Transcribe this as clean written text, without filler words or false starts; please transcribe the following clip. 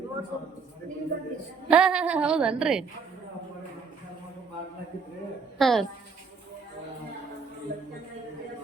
ಹಾಂ ಹಾಂ ಹಾಂ ಹೌದನ್ರಿ? ಹಾಂ.